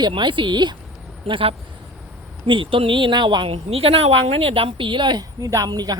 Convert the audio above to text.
สียบไม้สี นะครับ นี่ต้นนี้หน้าวัง นี่ก็หน้าวังนะเนี่ยดำปีเลย นี่ดำนี่ก็